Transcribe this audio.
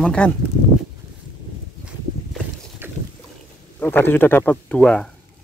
Amankan. Kalau tadi sudah dapat dua.